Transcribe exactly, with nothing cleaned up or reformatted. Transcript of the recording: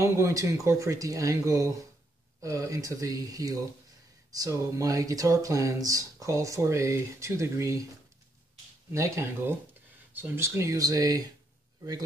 I'm going to incorporate the angle uh, into the heel. So my guitar plans call for a two degree neck angle. So I'm just going to use a regular